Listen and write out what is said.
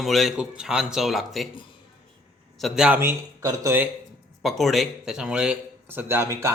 मुळे खूप छान चव लागते. सध्या आम्ही करतोय पकोडे, त्याच्यामुळे सध्या आम्ही.